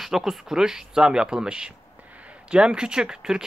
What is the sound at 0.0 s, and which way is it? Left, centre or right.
Speech, centre.